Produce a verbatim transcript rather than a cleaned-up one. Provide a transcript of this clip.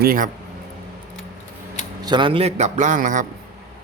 นี่ครับ ฉะนั้นเลขดับล่างนะครับ